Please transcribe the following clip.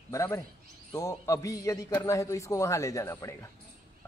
बराबर है। तो अभी यदि करना है तो इसको वहां ले जाना पड़ेगा।